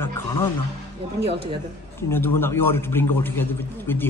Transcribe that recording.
کھانا نا۔ Yeah, bring it all together. You know, the one that we ordered to bring all together with the